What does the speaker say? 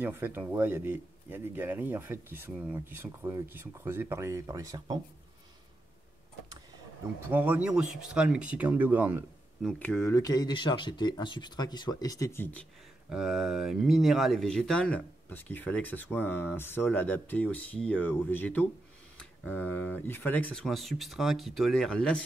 En fait, on voit, il y a des galeries en fait qui sont creusées par les serpents. Donc pour en revenir au substrat mexicain de Bioground, donc le cahier des charges, c'était un substrat qui soit esthétique, minéral et végétal, parce qu'il fallait que ce soit un sol adapté aussi aux végétaux. Il fallait que ce soit un substrat qui tolère